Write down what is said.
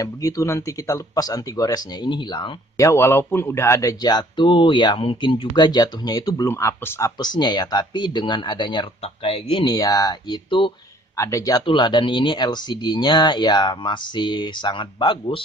Begitu nanti kita lepas anti goresnya, ini hilang. Ya, walaupun udah ada jatuh ya, mungkin juga jatuhnya itu belum apes-apesnya ya, tapi dengan adanya retak kayak gini ya, itu ada jatuh lah. Dan ini LCD-nya ya masih sangat bagus.